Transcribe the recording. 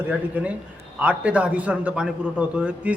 या ठिकाणी 8 ते 10 दिवसानंतर पाणी पुरवठा होतोय. 30.